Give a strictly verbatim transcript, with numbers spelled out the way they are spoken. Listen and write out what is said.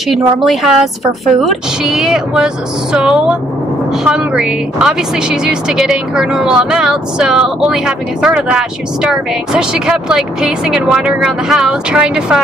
She normally has for food. She was so hungry. Obviously she's used to getting her normal amount, so only having a third of that, she was starving. So she kept like pacing and wandering around the house trying to find